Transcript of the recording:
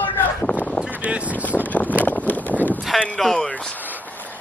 Two discs, $10.